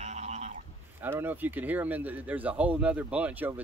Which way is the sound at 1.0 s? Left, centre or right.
Centre.